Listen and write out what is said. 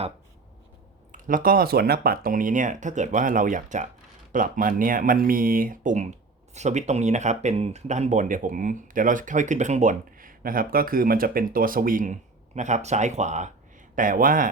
แล้วก็ส่วนหน้าปัดตรงนี้เนี่ยถ้าเกิดว่าเราอยากจะปรับมันเนี่ยมันมีปุ่มสวิตช์ตรงนี้นะครับ เป็นด้านบนเดี๋ยวเราค่อยขึ้นไปข้างบนนะครับ ก็คือมันจะเป็นตัวสวิงนะครับ ซ้ายขวา แต่ว่า